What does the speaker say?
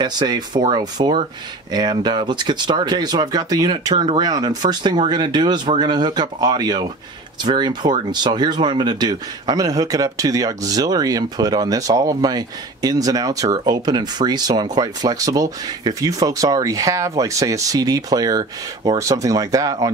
SA404, and let's get started. Okay, so I've got the unit turned around, and first thing we're going to do is we're going to hook up audio. It's very important. So here's what I'm going to do. I'm going to hook it up to the auxiliary input on this. All of my ins and outs are open and free, so I'm quite flexible. If you folks already have, like, say, a CD player or something like that on